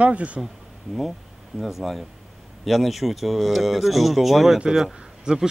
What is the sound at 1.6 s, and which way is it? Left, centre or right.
Speech, centre.